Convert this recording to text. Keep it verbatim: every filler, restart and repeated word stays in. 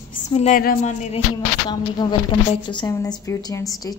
बिस्मिल्लाहिर्रहमानिर्रहीम। अस्सलाम वालेकुम, welcome back to seven S Beauty and Stitch.